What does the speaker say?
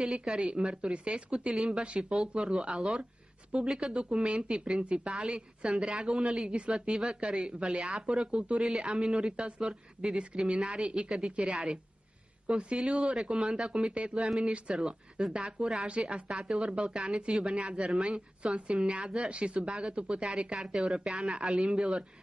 Cari mãrturisescu ti limba shi folclorlu a lor, s-publicã documenti printsipali, s-andreagã unã legislativã cari va li apãrã culturili a minoritãtslor di discriminari icã di chireari. Consiliul recomandã a Comitetlui a Ministrilor s-da curaji a statilor balcanitsi iu bãneadzã armãnj, s-u ansimneadzã shi s-u bagã tu puteari Cartea Europeanã a Limbilor.